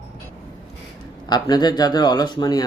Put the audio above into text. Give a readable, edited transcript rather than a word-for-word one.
আপনাদের যাদের অলস মানি।